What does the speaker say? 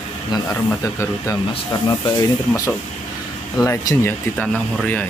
Dengan armada Garuda Mas, karena PO ini termasuk legend ya di Tanah Muria.